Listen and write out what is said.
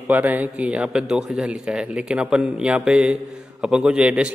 पा रहे हैं कि यहाँ पे 2000 लिखा है, लेकिन अपन यहाँ पे अपन को जो एड्रेस।